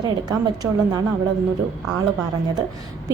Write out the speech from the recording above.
എടുക്കാൻ പറ്റുള്ളൂ എന്നാണ് അവിടെ നിന്നൊരു ആൾ പറഞ്ഞത്.